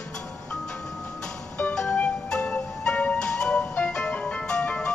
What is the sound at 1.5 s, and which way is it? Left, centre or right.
Music, centre.